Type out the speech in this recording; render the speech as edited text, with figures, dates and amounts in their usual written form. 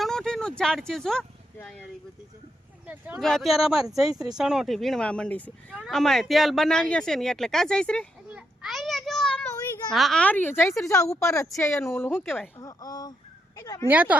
સણોઠીનું જ ઝાડ છે જો. જો અત્યારે અમારે જયશ્રી સણોઠી વીણવા માંડી છે. અમારે તેલ બનાવીએ છે ને એટલે કા જયશ્રી? હા, આ રહ્યું જયશ્રી, જો ઉપર જ છે એનું ઓલું શું કહેવાય, ત્યાં તો.